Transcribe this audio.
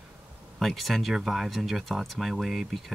Like, send your vibes and your thoughts my way, because